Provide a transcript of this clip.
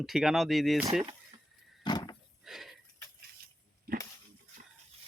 ঠিকানাও দিয়ে দিয়েছে।